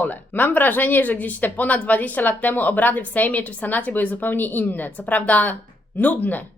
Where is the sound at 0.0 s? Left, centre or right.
Left.